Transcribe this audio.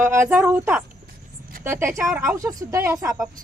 आजार होता तर त्याच्यावर औषध सुद्धा या सापापासून.